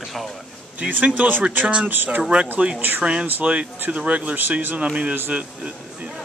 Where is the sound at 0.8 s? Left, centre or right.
Right.